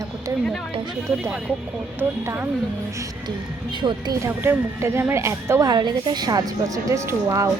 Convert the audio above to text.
ঠাকুরটার মুখটা শুধু দেখো কতটা মিষ্টি। সত্যি এই ঠাকুরটার মুখটা যে আমার এত ভালো লেগেছে, সাজগোজটা জাস্ট ওয়াও।